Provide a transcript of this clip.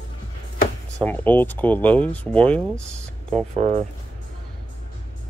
Some old school Lowe's Royals going for